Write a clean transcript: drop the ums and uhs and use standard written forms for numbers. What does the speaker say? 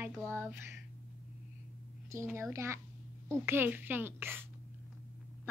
My glove. Do you know that? Okay, thanks.